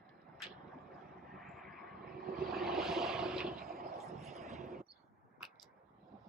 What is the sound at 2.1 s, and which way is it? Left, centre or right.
Vehicle, right.